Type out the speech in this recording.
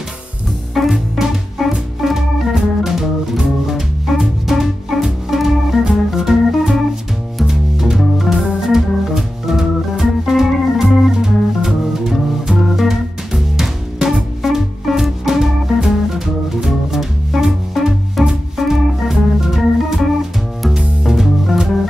(no speech)